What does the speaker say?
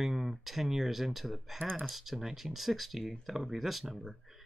10 years into the past to 1960, that would be this number.